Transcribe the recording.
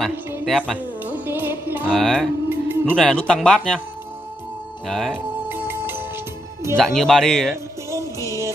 Này, tép này. Đấy. Nút này là nút tăng bass nhá. Đấy. Dạng như 3D đấy.